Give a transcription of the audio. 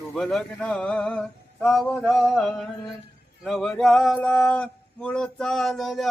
शुभ लग्न सावधान, नवऱ्याला मुळ चालल्या.